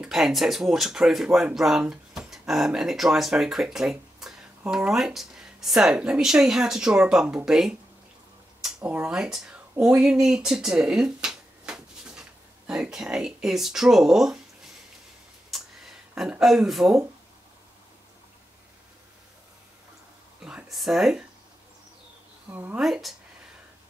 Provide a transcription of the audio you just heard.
Pen, so it's waterproof, it won't run, and it dries very quickly. All right, so let me show you how to draw a bumblebee. All right, all you need to do, okay, is draw an oval like so. All right,